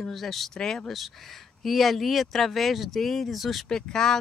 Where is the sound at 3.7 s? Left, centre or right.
Centre.